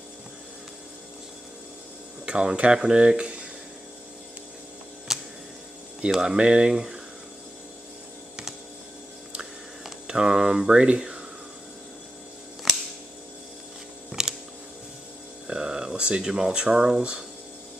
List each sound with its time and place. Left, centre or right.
2.2 s speech: centre
5.1 s tick-tock: centre
6.2 s speech: centre
9.4 s a sound: centre
14.2 s a sound: centre
15.4 s speech: centre